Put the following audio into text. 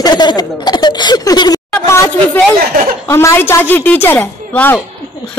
पांचवी फेल, हमारी चाची टीचर है। वाह।